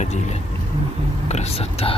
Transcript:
Ходили. Красота.